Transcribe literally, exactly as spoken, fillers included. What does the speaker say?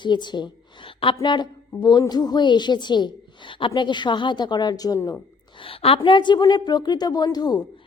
পাঠিয়েছে, আপনার বন্ধু হয়ে এসেছে আপনাকে সহায়তা করার জন্য। আপনার জীবনের প্রকৃত বন্ধু।